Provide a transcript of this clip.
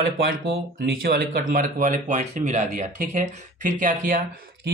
वाले पॉइंट को नीचे वाले कट मार्क वाले पॉइंट से मिला दिया, ठीक है। फिर क्या किया कि